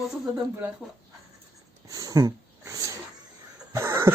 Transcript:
Olsa zaten bırakma.